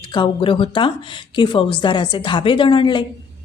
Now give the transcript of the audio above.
इतका उग्र होता की फौजदाराचे धाबे दणाणले.